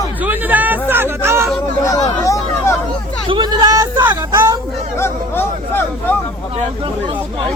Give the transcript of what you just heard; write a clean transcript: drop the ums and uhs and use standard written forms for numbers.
শুভেন্দু দা স্বাগতম, শুভেন্দু দা স্বাগতম।